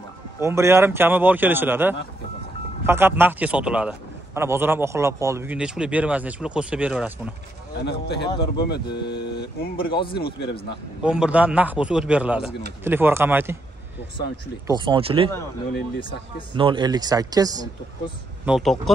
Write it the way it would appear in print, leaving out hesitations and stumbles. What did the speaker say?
11,5 kami bor, kelishiladi. Faqat naqdga sotiladi. Mana bozor ham oxirlab qoldi. Bugun necha pulga bermas, necha pulga qo'shsa beraverasiz buni? Aniq bitta xaridor bo'lmadi. 11 ga ozgina o'tib beramiz naqd. 11 dan naqd bo'lsa o'tib beriladi. Ozgina o'tib. Telefon raqami ayting. 93lik. 93lik. 058. 058. 19. 09.